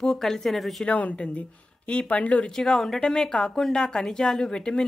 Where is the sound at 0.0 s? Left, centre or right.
Centre.